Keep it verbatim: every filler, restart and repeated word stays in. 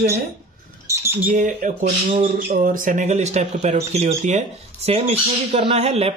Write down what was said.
जो है ये कोन्यूर और सेनेगल इस टाइप के पैरोट के लिए होती है। सेम इसमें भी करना है, लेफ्ट।